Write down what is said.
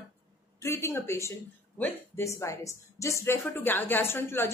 treating a patient with this virus. Just refer to gastroenterologist.